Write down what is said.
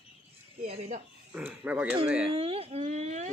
เดี๋ยวไปดอก ไม่พอกินเลย